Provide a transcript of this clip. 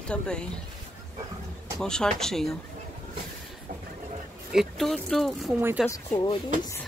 Também. Com shortinho. E tudo com muitas cores.